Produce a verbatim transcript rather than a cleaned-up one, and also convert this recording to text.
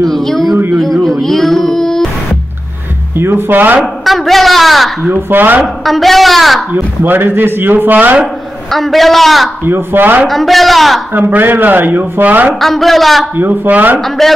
U U U U U. U for umbrella. U for umbrella. U. What is this? U for umbrella. U for umbrella. Umbrella. U for umbrella. U for umbrella.